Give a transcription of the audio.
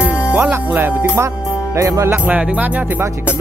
quá nặng nề về tiếng bass. Đây em nói nặng nề tiếng bass nhá, thì bác chỉ cần.